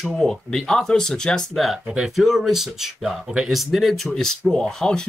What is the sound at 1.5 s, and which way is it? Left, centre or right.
Speech, centre.